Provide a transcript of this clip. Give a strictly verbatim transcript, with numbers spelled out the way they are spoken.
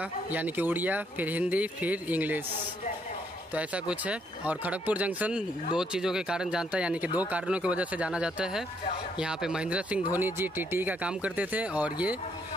यानी कि उड़िया, फिर हिंदी, फिर इंग्लिश, तो ऐसा कुछ है। और खड़गपुर जंक्शन दो चीज़ों के कारण जानता है, यानी कि दो कारणों की वजह से जाना जाता है। यहाँ पे Mahendra Singh Dhoni G T T का काम करते थे और ये।